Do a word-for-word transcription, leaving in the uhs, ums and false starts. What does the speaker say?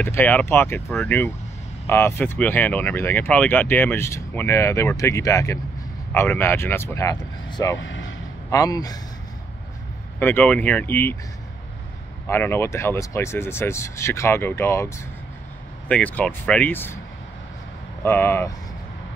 To pay out of pocket for a new uh, fifth wheel handle and everything. It probably got damaged when uh, they were piggybacking. I would imagine that's what happened. So I'm gonna go in here and eat. I don't know what the hell this place is. It says Chicago Dogs. I think it's called Freddy's. Uh,